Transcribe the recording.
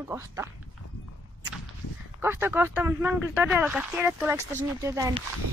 Kohta. Kohta, kohta, mutta mä en kyllä todellakaan tiedä, tuleeko tässä nyt jotain.